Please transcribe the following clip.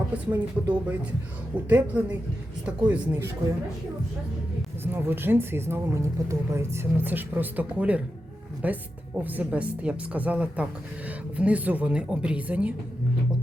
Ось мені подобається. Утеплений з такою знижкою. Знову джинси і знову мені подобається. Ну це ж просто колір best of the best, я б сказала так. Внизу вони обрізані.